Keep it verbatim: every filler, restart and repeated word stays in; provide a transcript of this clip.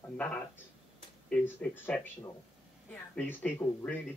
And that is exceptional. Yeah. These people really